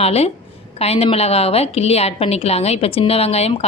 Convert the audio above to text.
4 காய்ந்த மிளகாவை கிள்ளி ஆட் பண்ணிக்கலாங்க. இப்போ சின்ன வெங்காயம்.